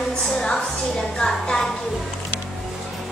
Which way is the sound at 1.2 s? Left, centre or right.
Centre.